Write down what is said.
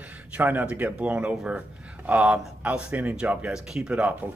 Try not to get blown over. Outstanding job, guys. Keep it up.